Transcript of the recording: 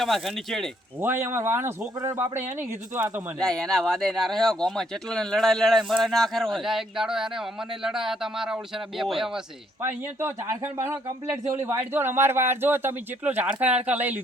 તમારા ઘરની છેડે. હોય, અમાર વાહનો છોકરો બાપડે એને કીધું તું આ તો મને. લે, એના વાદે ના રહ્યો, ગોમાં ચેટલો ને લડાઈ લડાઈ મરે ના ખરો હોય. અલ્યા, એક દાડો એને અમને લડાયા હતા મારા ઓળશાના બે ઓય. ભયા વસે. પણ અહીંયા તો ઝારખંડ બારખંડ કમ્પ્લીટ છે. ઓલી વાઈટ જો ને અમારે વાઈટ જો, તમે જેટલો ઝારખંડ હારખંડ લઈ લીધું.